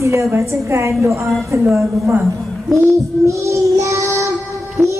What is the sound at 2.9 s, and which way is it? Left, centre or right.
Child singing, right.